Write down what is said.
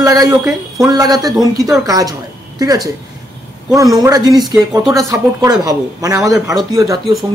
লাগাই ওকে, ফোন লাগাতে ধমকিতে ওর কাজ হয়, ঠিক আছে? কোনো নোংরা জিনিসকে কতটা সাপোর্ট করে ভাবো। মানে আমাদের ভারতীয় জাতীয়।